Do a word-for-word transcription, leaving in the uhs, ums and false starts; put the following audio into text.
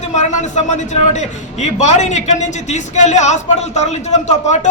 మరణానికి సంబంధించినటువంటి ఈ బాడీని ఇక్కడి నుంచి తీసుకెళ్లి హాస్పిటల్ తరలించడంతో పాటు.